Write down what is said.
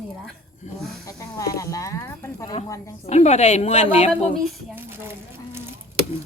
นี่ล่ะ ก็จังว่านั่นล่ะ มันบ่ได้ม่วนจัง มันบ่ได้ม่วนแหม แต่ว่ามันบ่มีเสียงโดน